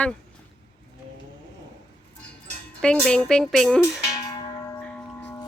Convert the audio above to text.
เป้งเป้งเป้งเป้ง.